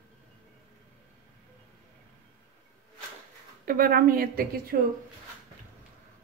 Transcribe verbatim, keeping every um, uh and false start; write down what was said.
এবার আমি এতে কিছু